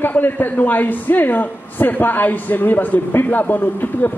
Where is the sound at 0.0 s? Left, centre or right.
Left.